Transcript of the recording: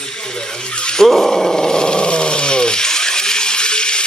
Oh.